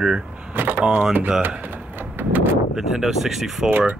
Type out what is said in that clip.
On the Nintendo 64.